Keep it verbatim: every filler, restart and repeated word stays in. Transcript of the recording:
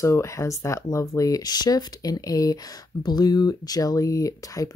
So it has that lovely shift in a blue jelly type.